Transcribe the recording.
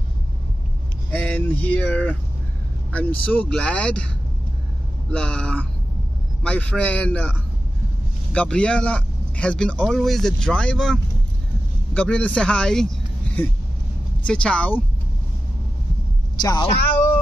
And here I'm so glad my friend Gabriela has been always the driver. Gabriela, say hi. Say ciao. Ciao. Ciao.